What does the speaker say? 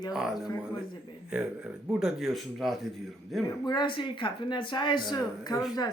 Alem alem. Evet, evet. Burada diyorsun rahat ediyorum, değil mi? Burası kapını açarsın, kalıp.